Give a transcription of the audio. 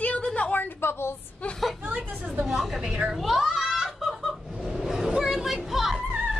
Sealed in the orange bubbles. I feel like this is the Wonkavator. Whoa! We're in like pots.